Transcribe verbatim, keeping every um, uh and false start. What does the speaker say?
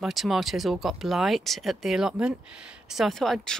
My tomatoes all got blight at the allotment, so I thought I'd try.